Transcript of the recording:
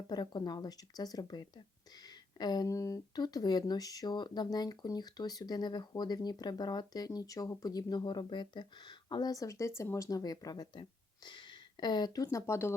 Переконала, щоб це зробити. Тут видно, що давненько ніхто сюди не виходив ні прибирати, нічого подібного робити, але завжди це можна виправити. Тут нападало.